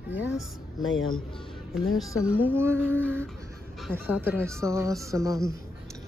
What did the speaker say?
Yes, ma'am. And there's some more. I thought that I saw some.